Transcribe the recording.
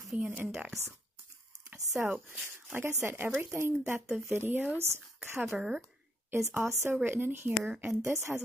Sraffian index. So, like I said, everything that the videos cover is also written in here, and this has